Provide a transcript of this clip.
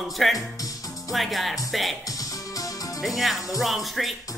Turn. I got a bed. Hanging out on the wrong street.